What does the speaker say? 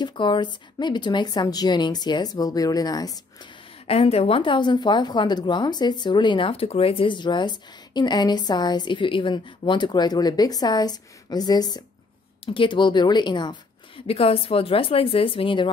Gift cards, maybe to make some joinings, yes, will be really nice. And 1500 grams, it's really enough to create this dress in any size. If you even want to create really big size, this kit will be really enough. Because for a dress like this, we need around